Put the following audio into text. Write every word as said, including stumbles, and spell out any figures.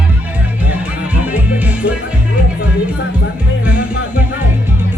ขอบคุณเป็นอย่างสูงครับร่วมสนับสนุนสร้างสรรค์นี่นะครับบ้านเพื่อนเรา